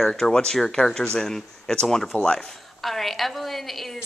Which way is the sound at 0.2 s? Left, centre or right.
Centre.